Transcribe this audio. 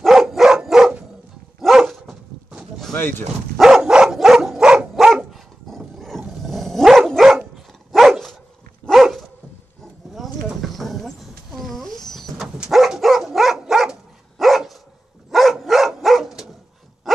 Major.